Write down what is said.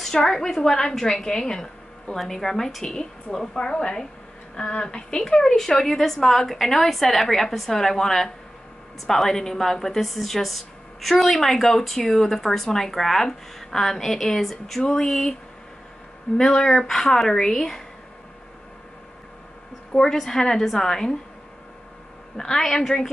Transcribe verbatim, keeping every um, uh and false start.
Start with what I'm drinking, and let me grab my tea. It's a little far away. Um, I think I already showed you this mug. I know I said every episode I want to spotlight a new mug, but this is just truly my go-to, the first one I grab. Um, it is Julie Miller Pottery. This gorgeous henna design. And I am drinking